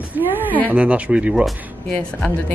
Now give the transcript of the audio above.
Yeah. And then that's really rough. Yes, underneath.